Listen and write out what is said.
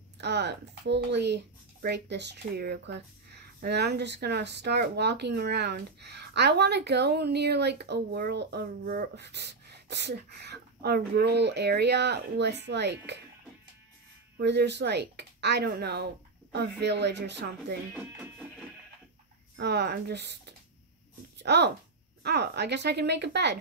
Fully break this tree real quick. And then I'm just gonna start walking around. I want to go near like a rural area with like, where there's like, I don't know, a village or something. I'm just, oh, I guess I can make a bed.